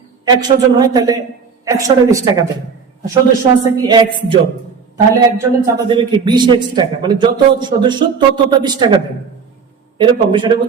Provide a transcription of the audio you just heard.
100 জন হয় তাহলে 100টা 20 টাকা দেয়। আর সদস্য আছে কি এক্স জন, তাহলে একজনের চাঁদা দেবে কি 20 এক্স টাকা, মানে যত সদস্য ততটা 20 টাকা দেয়, এরকম বিষয়টা।